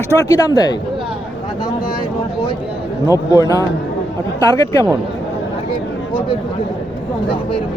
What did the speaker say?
Customer কি দাম দেয়? 90 না? আপনার টার্গেট কেমন?